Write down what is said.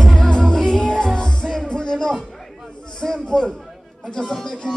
Simple, you know. Simple. I just make you.